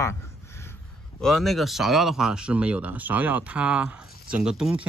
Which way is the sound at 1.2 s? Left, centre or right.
Centre.